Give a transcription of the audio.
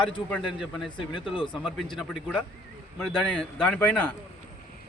చూపండి అని చెప్పనేసి వినతులు సమర్పించినప్పటికీ కూడా మరి దానిపైన.